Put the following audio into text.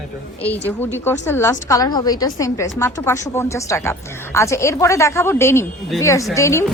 এই যে হুডি কোর্সের লাস্ট কালার হবে এটা, সেম প্রাইস মাত্র 550 টাকা। আচ্ছা, এরপরে দেখাবো denim. Denim.